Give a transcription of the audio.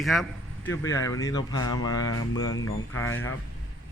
ครับเที่ยวไปใหญ่วันนี้เราพามาเมืองหนองคายครับ